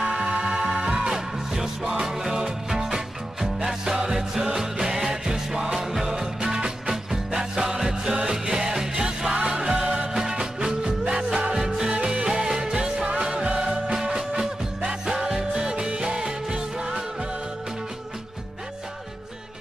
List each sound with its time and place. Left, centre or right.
0.0 s music: centre
12.0 s music: right
12.3 s music: centre